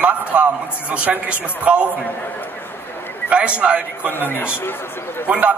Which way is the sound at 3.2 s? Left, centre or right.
Centre.